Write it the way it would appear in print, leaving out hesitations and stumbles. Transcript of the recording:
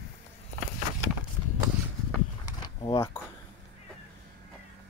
Ovako.